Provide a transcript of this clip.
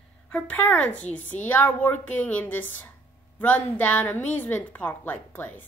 Her parents, you see, are working in this run-down amusement park-like place.